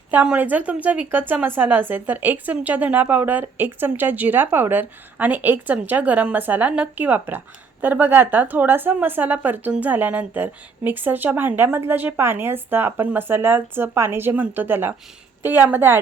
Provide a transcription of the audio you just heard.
त्यामुळे जर तुमचा विकतचा मसाला असेल तर 1 चमचा धना पावडर, 1 चमचा जिरा पावडर आणि 1 चमचा गरम मसाला नक्की वापरा. तर बघा, आता थोडासा मसाला परतून झाल्यानंतर मिक्सरच्या भांड्यामधलं जे पाणी असतं, आपण मसाल्याचं पाणी जे म्हणतो त्याला, ते यामध्ये ॲड.